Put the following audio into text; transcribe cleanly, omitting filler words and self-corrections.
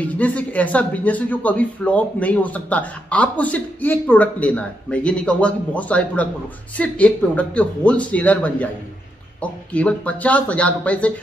Business एक ऐसा business है जो कभी फ्लॉप नहीं हो सकता। आपको सिर्फ एक प्रोडक्ट लेना है, मैं ये नहीं कहूंगा कि बहुत सारे प्रोडक्ट लो, सिर्फ एक प्रोडक्ट के होलसेलर बन जाइए और केवल 50,000 रुपए से।